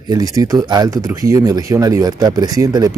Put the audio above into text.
El distrito Alto Trujillo, mi región La Libertad. Presidenta, le